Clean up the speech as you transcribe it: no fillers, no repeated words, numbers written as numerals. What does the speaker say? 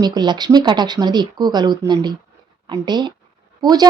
మీకు లక్ష్మీ కటాక్షం అనేది ఎక్కువ కలుగుతుందండి. అంటే పూజ.